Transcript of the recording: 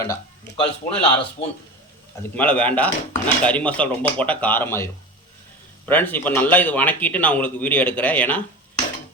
வேண்டாம், முக்கால் ஸ்பூன் இல்லை அரை ஸ்பூன், அதுக்கு மேலே வேண்டாம். ஏன்னா கறி மசாலா ரொம்ப போட்டால் காரமாயிரும். ஃப்ரெண்ட்ஸ், இப்போ நல்லா இது வணக்கிட்டு நான் உங்களுக்கு வீடியோ எடுக்கிறேன். ஏன்னா